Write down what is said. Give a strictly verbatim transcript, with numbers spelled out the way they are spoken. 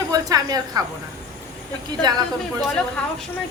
বলছে আমি আর খাবো না। এ কি জ্বালাতন করেছে বলো, খাওয়ার সময়।